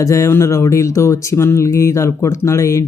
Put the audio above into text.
రాజా ఏమన్నా రౌడీలతో వచ్చి మనల్ని తలుపు కొడుతున్నాడా ఏంటి?